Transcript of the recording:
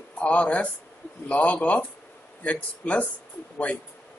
R as log of x plus y.